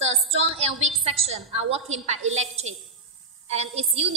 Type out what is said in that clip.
The strong and weak section are working by electric, and its unit.